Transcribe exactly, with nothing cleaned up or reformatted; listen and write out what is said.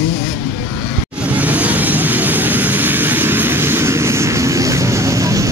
(no speech)